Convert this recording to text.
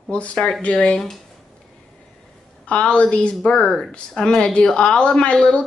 We'll start doing all of these birds. I'm going to do all of my little